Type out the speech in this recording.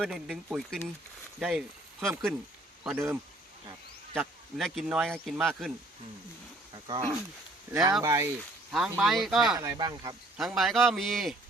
ดึงปุ๋ยกินได้เพิ่มขึ้นกว่าเดิม ครับ จากได้กินน้อยให้กินมากขึ้น แล้วก็ แล้ว ทางใบ ทางใบก็ ใช้อะไรบ้างครับ ทางใบก็มี